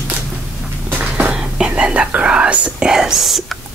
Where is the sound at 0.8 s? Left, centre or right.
Right.